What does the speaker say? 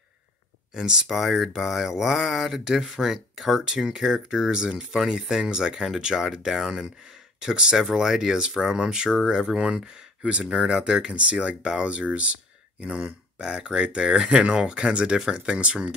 Inspired by a lot of different cartoon characters and funny things I kind of jotted down and took several ideas from. I'm sure everyone who's a nerd out there can see like Bowser's, you know, back right there and all kinds of different things from